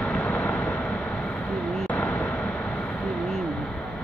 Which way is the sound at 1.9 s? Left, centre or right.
Left.